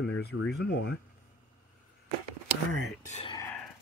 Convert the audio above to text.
And there's a reason why. Alright.